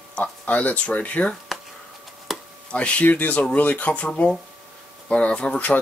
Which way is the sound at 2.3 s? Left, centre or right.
Centre.